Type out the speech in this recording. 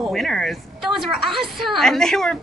Winners. Those were awesome. And they were